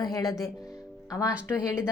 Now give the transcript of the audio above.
ಹೇಳದೆ. ಅವ ಅಷ್ಟು ಹೇಳಿದ.